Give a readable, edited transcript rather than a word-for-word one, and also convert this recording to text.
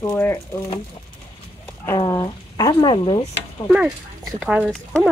Store. I have my list, my supply list on my.